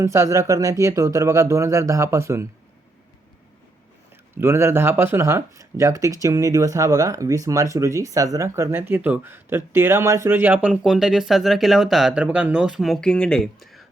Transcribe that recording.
साजरा करण्यात येतो? तर बघा, 2010पासून. 2010पासून हा जागतिक चिमणी दिवस हा बघा 20 मार्च रोजी साजरा करण्यात येतो. तर 13 मार्च रोजी आपण कोणता दिवस साजरा केला होता? तर बघा, no smoking day.